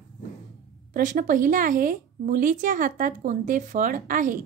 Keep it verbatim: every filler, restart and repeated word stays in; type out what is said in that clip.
प्रश्न पहिला आहे, मुलीच्या हातात कोणते फळ आहे?